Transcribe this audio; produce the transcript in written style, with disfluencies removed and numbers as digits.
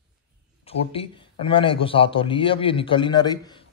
छोटी, एंड मैंने घुसा तो ली, अब ये निकल ही ना रही।